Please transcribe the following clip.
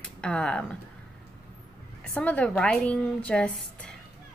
Some of the writing just,